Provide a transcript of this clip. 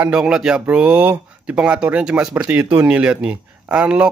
Download ya bro. Di pengaturannya cuma seperti itu nih, lihat nih. Unlock.